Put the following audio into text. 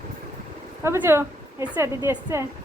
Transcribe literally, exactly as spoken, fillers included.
ও বুঝো, এসছে দিদি, এসছে।